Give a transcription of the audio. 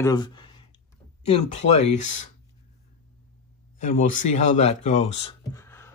Of in place, and we'll see how that goes.